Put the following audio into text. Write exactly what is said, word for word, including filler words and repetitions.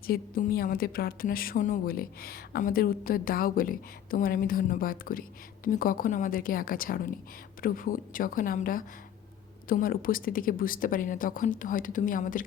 যে তুমি আমাদের প্রার্থনা শোনো বলে, আমাদের উত্তর দাও বলে তোমার আমি ধন্যবাদ করি। তুমি কখন আমাদেরকে একা ছাড়োনি প্রভু। যখন আমরা তোমার উপস্থিতিকে বুঝতে পারি না, তখন হয়তো তুমি আমাদের।